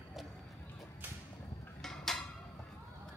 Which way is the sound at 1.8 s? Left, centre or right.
Centre.